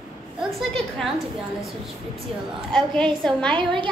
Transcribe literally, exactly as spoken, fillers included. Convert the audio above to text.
It looks like a crown, to be honest, which fits you a lot. Okay, so my origami.